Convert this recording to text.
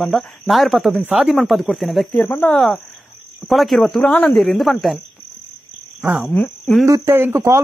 ಪಂಡ ನಾಯರ್ ಪತ್ತದ ಸಾದಿ ಮನ್ಪದು ಕೊಡ್ತೇನೆ ವ್ಯಕ್ತಿ ಪಂಡ ಕೊಳಕಿರುವತ್ತೂರು ಆನಂದೇರು ಎಂದು ಪನ್ಪೇನ್. ಮುಂದುತ್ತೆ ಎಂಕು ಕಾಲ್.